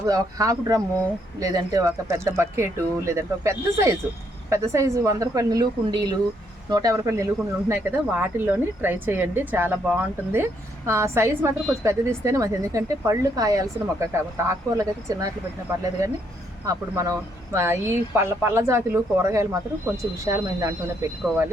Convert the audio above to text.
ఒక half drum, లేదంటే ఒక పెద్ద బకెటు, లేదంటే ఒక పెద్ద సైజు 100 రూపాయల నిలువు కుండీలు, 150 రూపాయల నిలువు కుండీలు ఉంటున్నాయి కదా, వాటిల్లోని ట్రై చేయండి, చాలా బాగుంటుంది. సైజు మాత్రం కొంచెం పెద్దది ఇస్తేనే మంచిది, ఎందుకంటే పళ్ళు కాయాల్సిన మొక్క కాబట్టి. ఆకుకూరలకైతే చిన్నట్లు పెట్టినా పర్లేదు, కానీ అప్పుడు మనం ఈ పళ్ళ జాతులు కూరగాయలు మాత్రం కొంచెం విశాలమైన దాంట్లోనే పెట్టుకోవాలి.